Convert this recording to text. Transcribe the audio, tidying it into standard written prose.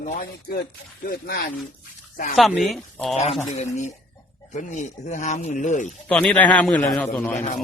น้อยนี่เกิดมานี่ ซ้ำนี้ อ๋อ 3 เดือนนี้ เพิ่นนี่คือ 50,000 เลย ตอนนี้ได้ 50,000 แล้วเนาะ ตัวน้อยเนาะ.